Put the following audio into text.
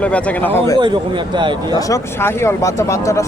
বেচা কেনা হবে। ওই রকমই একটা আইডিয়া। দর্শক, শাহিওয়াল বাচ্চা, বাচ্চাটা।